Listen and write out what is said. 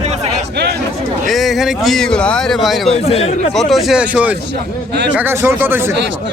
এখানে কি এগুলো? আরে ভাই রে ভাই, কত হয়েছে শোল? কাকা, শোল কত হয়েছে?